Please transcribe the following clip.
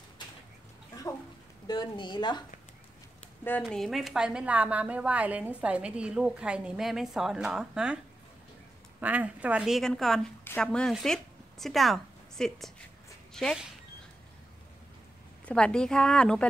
เอ้าเดินหนีแล้ว เดินหนีไม่ไปไม่ลามาไม่ไหว้เลยนิสัยไม่ดีลูกใครหนีแม่ไม่สอนเหรอฮะ มาสวัสดีกันก่อน จับมือ Sit, sit down, sit, shake. สวัสดีค่ะ หนูไป